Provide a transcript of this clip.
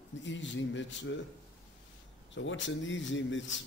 An easy mitzvah. So what's an easy mitzvah?